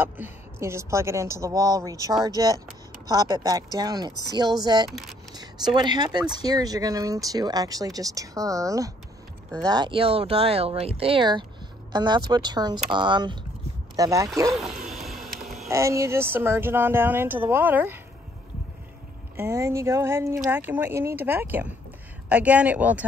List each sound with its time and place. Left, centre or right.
0.0 s speech: centre
4.8 s speech: centre
5.3 s speech: centre
14.9 s vehicle: centre
15.7 s speech: centre
19.3 s speech: centre